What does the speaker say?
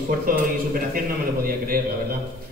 Esfuerzo y superación no me lo podía creer, la verdad.